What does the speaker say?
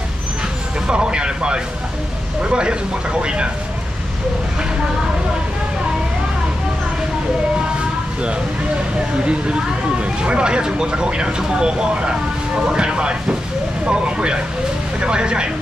200块尔，200。尾巴遐剩50块银啊。是啊，一定是不是驻美？尾巴遐剩50块银啊，剩无5块啦。我看200，200块过来，你食肉遐啥？